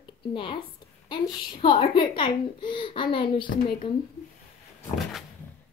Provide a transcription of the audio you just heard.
Nest, and shark. I managed to make them.